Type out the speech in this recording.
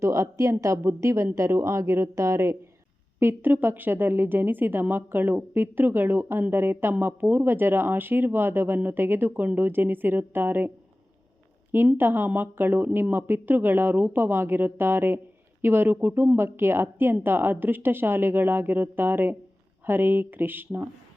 ಅತ್ಯಂತ ಬುದ್ಧಿವಂತರು ಆಗಿರುತ್ತಾರೆ. ಪಿತೃಪಕ್ಷದಲ್ಲಿ ಜನಿಸಿದ ಮಕ್ಕಳು ಪಿತೃಗಳು ಅಂದರೆ ತಮ್ಮ ಪೂರ್ವಜರ ಆಶೀರ್ವಾದವನ್ನು ತೆಗೆದುಕೊಂಡು ಜನಿಸಿರುತ್ತಾರೆ. ಇಂತಹ ಮಕ್ಕಳು ನಿಮ್ಮ ಪಿತೃಗಳ ರೂಪವಾಗಿರುತ್ತಾರೆ. ಇವರು ಕುಟುಂಬಕ್ಕೆ ಅತ್ಯಂತ ಅದೃಷ್ಟಶಾಲಿಗಳಾಗಿರುತ್ತಾರೆ. ಹರೇ ಕೃಷ್ಣ.